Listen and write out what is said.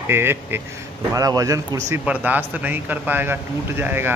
तुम्हारा वजन कुर्सी बर्दाश्त नहीं कर पाएगा, टूट जाएगा।